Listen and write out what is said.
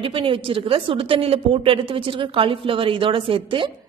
Ready பண்ணி வச்சிருக்கிற சுடு தண்ணியில் போட்டு எடுத்து வச்சிருக்கிற காலிஃப்ளவர் இதோட சேர்த்து.